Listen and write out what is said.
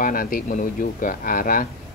Nanti menuju ke arah